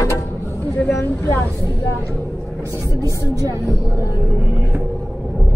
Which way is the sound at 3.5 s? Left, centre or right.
Right.